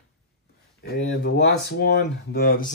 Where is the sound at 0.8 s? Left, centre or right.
Left.